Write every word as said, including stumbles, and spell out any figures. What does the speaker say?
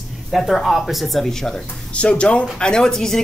that they're opposites of each other. So don't, I know it's easy to